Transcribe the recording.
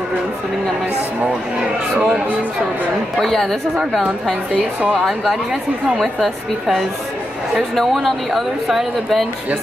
Sitting on my small bean children. Small bean children. But yeah, this is our Valentine's date, so I'm glad you guys can come with us because there's no one on the other side of the bench. Yes.